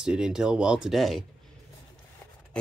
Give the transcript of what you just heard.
Until, well, today.